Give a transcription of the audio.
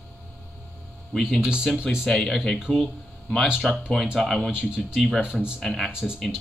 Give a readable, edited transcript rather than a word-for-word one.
We can just simply say, okay, cool, my struct pointer, I want you to dereference and access int